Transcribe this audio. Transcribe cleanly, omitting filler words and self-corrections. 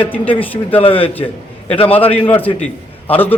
তিনটে বিশ্ববিদ্যালয় হয়েছে, এটা মাদার ইউনিভার্সিটি, আরও।